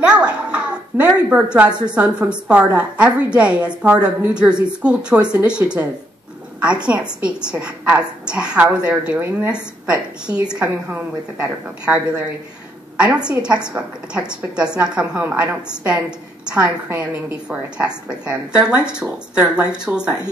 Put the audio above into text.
Know it. Mary Burke drives her son from Sparta every day as part of New Jersey's School Choice Initiative. I can't speak to how they're doing this, but he's coming home with a better vocabulary. I don't see a textbook. A textbook does not come home. I don't spend time cramming before a test with him. They're life tools. They're life tools that he